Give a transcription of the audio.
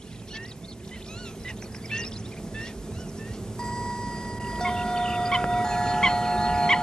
(no speech)